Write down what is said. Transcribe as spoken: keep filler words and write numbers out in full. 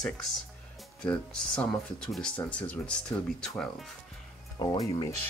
six. The sum of the two distances would still be twelve. Or you may